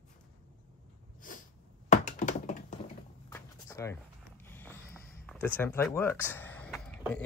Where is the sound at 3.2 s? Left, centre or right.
Centre.